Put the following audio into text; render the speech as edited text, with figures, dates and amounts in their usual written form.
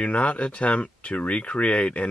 Do not attempt to recreate any.